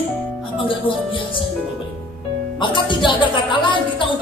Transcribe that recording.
Apa nggak luar biasa ini Bapak Ibu? Maka tidak ada kata lain kita untuk